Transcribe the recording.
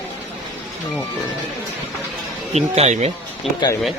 กินไก่ไหม กินไก่ไหม